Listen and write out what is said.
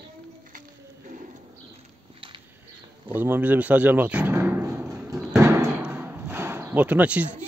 O zaman bize bir sacı almak düştü. Motoruna çiz.